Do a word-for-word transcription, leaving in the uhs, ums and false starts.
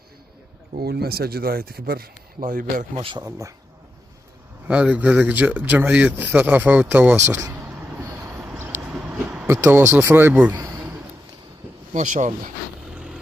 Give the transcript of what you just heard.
والمساجد راهي تكبر، الله يبارك ما شاء الله. هذيك هذيك جمعية الثقافة والتواصل والتواصل فرايبورغ، ما شاء الله.